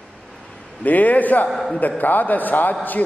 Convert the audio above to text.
லேசா இந்த காதை சாட்சி.